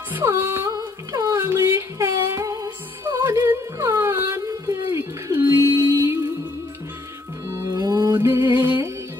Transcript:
사랑을 해서는 안 될 그이 보내.